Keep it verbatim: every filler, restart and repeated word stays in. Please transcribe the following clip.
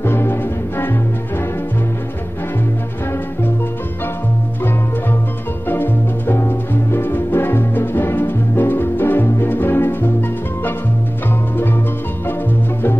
(no speech)